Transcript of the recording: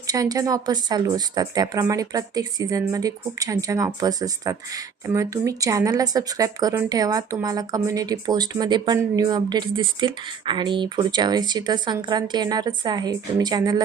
छान छान ऑफर्स चालू असतात. त्याप्रमाणे प्रत्येक सीझनमध्ये खूप छान छान ऑफर्स असतात. त्यामुळे तुम्ही चॅनलला सबस्क्राईब करून ठेवा. तुम्हाला कम्युनिटी पोस्टमध्ये पण न्यू अपडेट्स दिसतील आणि पुढच्या वर्षी तर संक्रांती येणारच आहे. तुम्ही चॅनलला.